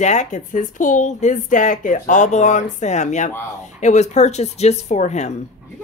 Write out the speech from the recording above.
Deck. It's his pool, his deck. It all belongs to him. Yep. Wow. It was purchased just for him.